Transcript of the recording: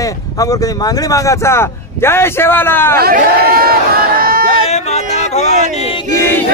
हम ओर कनी मांगणी मांगाचा। जय सेवालाल, जय माता भवानी की।